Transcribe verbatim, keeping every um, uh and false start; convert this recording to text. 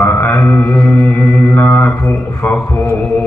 أنى تؤفكون.